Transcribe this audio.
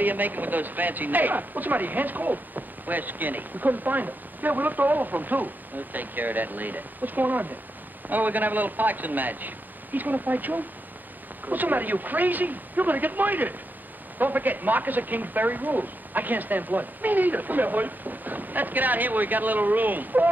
Are you making with those fancy Hey, what's the matter? Your hand's cold. Where's Skinny? We couldn't find him. Yeah, we looked all over for him, too. We'll take care of that later. What's going on here? Oh, we're gonna have a little boxing match. He's gonna fight you? What's the matter? You crazy? You're gonna get murdered. Don't forget, Mark is a Kingsbury rules. I can't stand blood. Me neither. Come here, boy. Let's get out here where we got a little room.